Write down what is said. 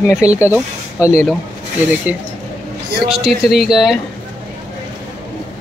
में फिल करो और ले लो। ये देखिए 63 का है।